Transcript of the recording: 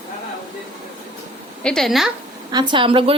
এটাই না? আচ্ছা, আমরা গরিব।